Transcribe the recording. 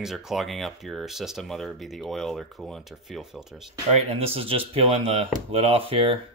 Things are clogging up your system, whether it be the oil or coolant or fuel filters. All right, and this is just peeling the lid off here.